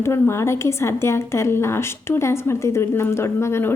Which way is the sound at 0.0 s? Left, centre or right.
Left.